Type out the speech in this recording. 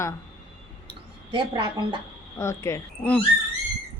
Tape రాకుండా. Okay.